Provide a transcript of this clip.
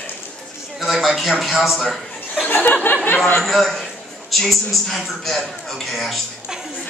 You're like my camp counselor. You are. You're like, Jason's time for bed. Okay, Ashley.